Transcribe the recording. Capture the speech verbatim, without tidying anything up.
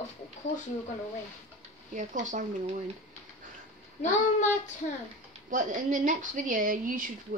Of course you're gonna win. Yeah, of course I'm gonna win. No, my turn. But in the next video, you should win.